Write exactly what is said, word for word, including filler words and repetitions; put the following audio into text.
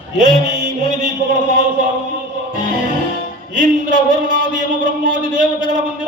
ಏನಿ ಮುನಿದೀಪಗಳ ಸಾಲು ಸಾಲು, ಇಂದ್ರ ವರುಣಾದಿ ಯಮ ಬ್ರಹ್ಮಾದಿ ದೇವತೆಗಳ ಮಂದಿರ.